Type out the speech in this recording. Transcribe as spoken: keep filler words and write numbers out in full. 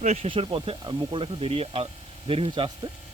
প্রায় শেষের পথে, আর মুকুলটা একটু দেরি দেরি হয়েছে আসতে।